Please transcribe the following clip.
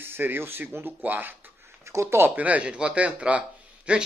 Seria o segundo quarto. Ficou top, né, gente? Vou até entrar. Gente,